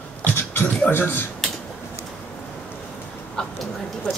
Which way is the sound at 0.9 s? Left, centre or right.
Left.